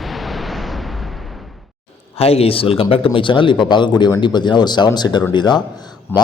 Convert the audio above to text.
Hi guys, welcome back to my channel. இப்போ பார்க்கக்கூடிய வண்டி பார்த்தீங்கன்னா ஒரு 7 சீட்டர் வண்டி தான்.